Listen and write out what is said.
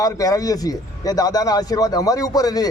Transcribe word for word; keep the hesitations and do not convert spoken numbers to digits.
હાર પહેરાવીએ છીએ કે દાદાના આશીર્વાદ અમારી ઉપર રહે.